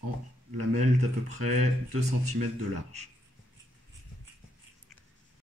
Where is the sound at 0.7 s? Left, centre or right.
Centre.